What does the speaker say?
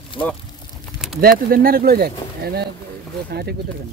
লো। দে তো দেন না লই যাক। এনে খাই ঠিক করতে।